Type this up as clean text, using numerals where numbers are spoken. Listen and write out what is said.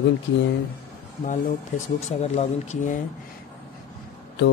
किए हैं, मान लो फेसबुक से अगर लॉगिन किए हैं तो।